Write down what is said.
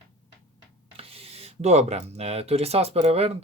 Добре, Турісас перевернутий.